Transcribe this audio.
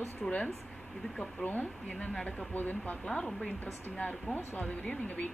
Students, இதுக்கப்புறம் என்ன நடக்க போகுதுன்னு பார்க்கலாம். ரொம்ப இன்ட்ரெஸ்டிங்காக இருக்கும். ஸோ அது வரையும் நீங்கள் வெயிட்.